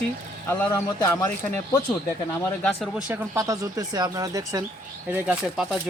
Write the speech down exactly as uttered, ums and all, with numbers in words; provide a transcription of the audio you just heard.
আল্লাহর রহমতে আমার এখানে প্রচুর, দেখেন আমার গাছের অবশ্যই এখন পাতা ঝরতেছে, আপনারা দেখছেন এই যে গাছের পাতা।